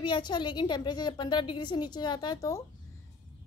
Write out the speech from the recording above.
भी अच्छा, लेकिन टेम्परेचर जब 15 डिग्री से नीचे जाता है तो।